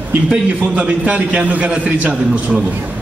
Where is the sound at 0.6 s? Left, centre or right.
Right.